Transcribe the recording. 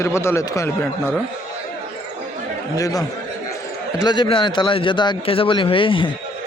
తిరుపతి వాళ్ళు ఎత్తుకొని వెళ్ళిపోయినట్టున్నారు. చూద్దాం ఎట్లా చెప్పినా తల జత కేసబలి భాయ్.